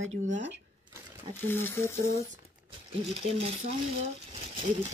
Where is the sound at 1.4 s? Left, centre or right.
Centre.